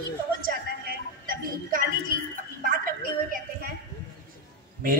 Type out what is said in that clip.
पहुंच जाता है। तभी गांधी जी अपनी बात रखते हुए कहते हैं, मेरे।